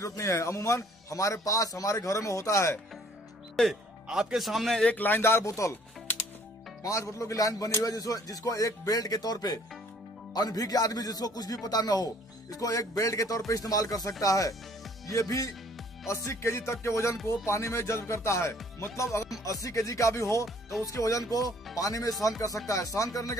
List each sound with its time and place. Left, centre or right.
0.0 s a man's voice: left
3.6 s speech: centre
4.1 s speech: centre
4.8 s a man's voice: left
6.8 s a man's voice: left